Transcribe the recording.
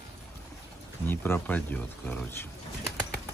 Не пропадет, короче.